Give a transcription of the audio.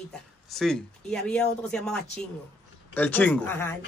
Sí. Y había otro que se llamaba Chingo. El Chingo. Ajá.